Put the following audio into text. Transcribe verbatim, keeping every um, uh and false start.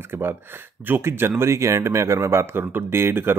के बाद, जो कि जनवरी के एंड में अगर मैं बात करूं तो डेढ़ करोड़।